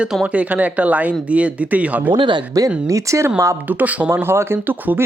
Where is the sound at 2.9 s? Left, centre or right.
Right.